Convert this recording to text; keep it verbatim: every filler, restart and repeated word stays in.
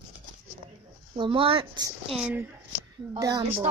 Lamont and Dumble.